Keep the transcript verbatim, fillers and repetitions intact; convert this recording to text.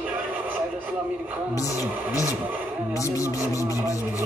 Saiu da Sul-Americana, né? Na mesma semana quase.